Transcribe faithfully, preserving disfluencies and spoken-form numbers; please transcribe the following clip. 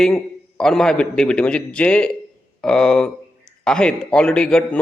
On Maha D B T, म्हणजे जे आहेत ऑलरेडी गट.